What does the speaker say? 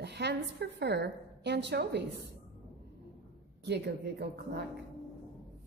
The hens prefer anchovies. Giggle, giggle, cluck.